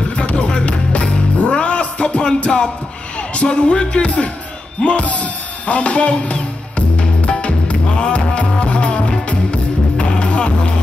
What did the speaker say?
Rasta on top. So the wicked must and bound.